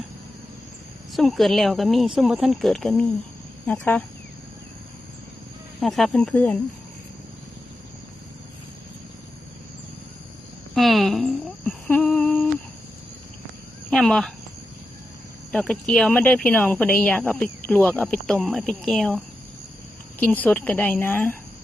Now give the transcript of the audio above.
ซุมเกิดแล้วก็มี ซุมบ่ทันเกิดก็มีนะคะ นะคะเพื่อนๆ งามบ่ ดอกกระเจียวมาเด้อพี่น้อง ผู้ใดอยากเอาไปลวก เอาไปต้ม เอาไปแจ่ว กินสดก็ได้นะ